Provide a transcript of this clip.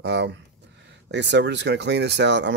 Like I said, we're just going to clean this out. I'm